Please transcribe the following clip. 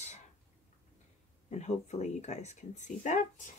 And hopefully you guys can see that.